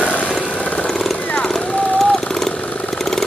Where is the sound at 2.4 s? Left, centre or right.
Centre.